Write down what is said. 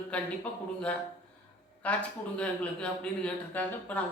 கண்டிப்பாக கொடுங்க, காய்ச்சி கொடுங்க எங்களுக்கு அப்படின்னு கேட்டிருக்காங்க. இப்போ நாங்கள்.